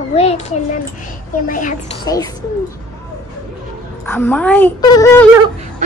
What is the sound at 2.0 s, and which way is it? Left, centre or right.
Speech, centre.